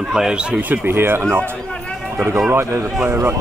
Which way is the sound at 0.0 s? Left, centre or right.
Centre.